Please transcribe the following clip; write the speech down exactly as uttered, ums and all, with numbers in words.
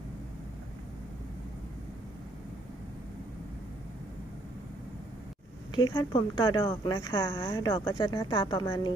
ที่คาดผมต่อดอกนะคะ ดอกก็จะหน้าตาประมาณนี้